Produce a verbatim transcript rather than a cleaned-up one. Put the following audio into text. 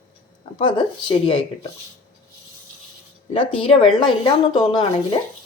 അപ്പോൾ അത് ശരിയായി കിട്ടും. ഇല്ല, തീരെ വെള്ളം ഇല്ലയെന്ന് തോന്നുകയാണെങ്കിൽ.